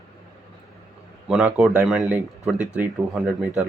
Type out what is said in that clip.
Monaco Diamond League 23 200 మీటర్ల.